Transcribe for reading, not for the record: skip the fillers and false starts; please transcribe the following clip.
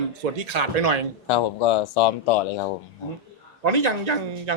ส่วนที่ขาดไปหน่อย ครับผมก็ซ้อมต่อเลยครับผม ตอนนี้ยัง